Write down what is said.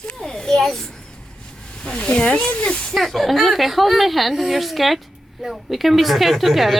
Yes. Yes. It's okay. Hold my hand if you're scared. No. We can be scared together.